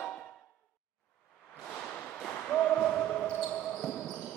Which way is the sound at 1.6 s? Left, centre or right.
Centre.